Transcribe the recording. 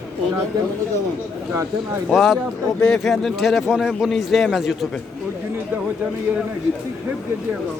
Zaten ayda bir hafta O beyefendinin telefonu bunu izleyemez YouTube'u. O günü de hocanın yerine gittik. Hep geceye kaldık.